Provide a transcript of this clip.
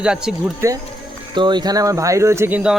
যাচ্ছি ঘুরতে। তো এখানে আমার ভাই রয়েছে, কিন্তু আমার।